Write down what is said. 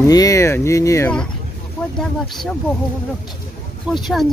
Не, не, не. Я отдала все Богу в руки. Пусть он.